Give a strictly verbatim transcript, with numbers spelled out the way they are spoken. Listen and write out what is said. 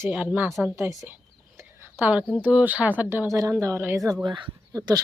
আর মাছ আনতেছে। তো আমার কিন্তু সাড়ে চারটা বাজে রান্না হয়ে যাবো গা। এত।